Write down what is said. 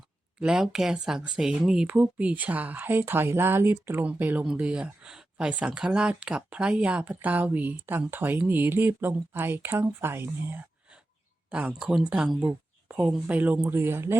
แล้วแกสั่งเสนีผู้ปรีชาให้ถอยล่ารีบตรงไปลงเรือ ฝ่ายสังฆราชกับพระยาปตาหวีต่างถอยหนีรีบลงไปข้างฝ่ายเหนือ ต่างคนต่างบุกพงไปลงเรือ